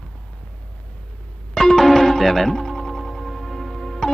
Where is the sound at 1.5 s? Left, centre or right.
Centre.